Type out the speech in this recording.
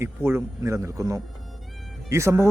ഇപ്പോഴും നിലനിൽക്കുന്നു. ഈ സംഭവ.